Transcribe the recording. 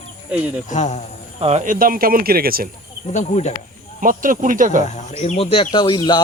এই যে দেখুন। হ্যাঁ। এর দাম কেমন কি রেখেছেন? এর দাম 20 টাকা। মাত্র 20 টাকা। হ্যাঁ, আর এর মধ্যে একটা ওই লাল।